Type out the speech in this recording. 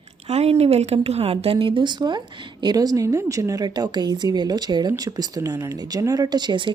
Hi అండి, welcome to హార్దానీదుస్ world. ఈరోజు నేను జొన్న రొట్టె ఒక ఈజీ వేలో చేయడం చూపిస్తున్నానండి. జొన్న రొట్టె చేసే